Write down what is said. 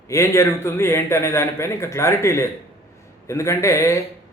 ఏం జరుగుతుంది ఏంటి అనే దానిపైన ఇంకా క్లారిటీ లేదు. ఎందుకంటే